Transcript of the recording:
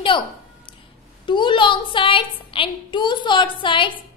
Two long sides and two short sides.